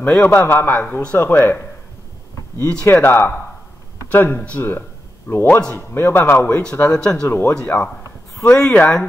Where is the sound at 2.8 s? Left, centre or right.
Left.